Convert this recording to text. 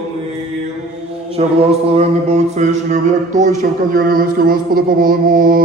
Помилуй. Щоб благословенний був цей шлюб, як той, що в Кані Галілейській, Господу помолимо.